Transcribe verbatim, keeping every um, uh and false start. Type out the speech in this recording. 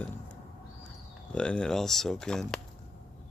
Letting it all soak in.